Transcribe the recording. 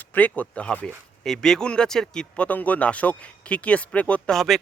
Spray করতে হবে। এই বেগুন গাছের কীটপতঙ্গ নাশক কী কী স্প্রে করতে হবে,